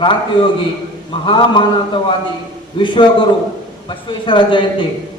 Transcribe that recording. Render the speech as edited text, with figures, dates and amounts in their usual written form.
ಕ್ರಾಂತಿಯೋಗಿ, ಮಹಾಮಾನವತಾವಾದಿ, ವಿಶ್ವಗುರು ಬಸವೇಶ್ವರ ಜಯಂತಿ.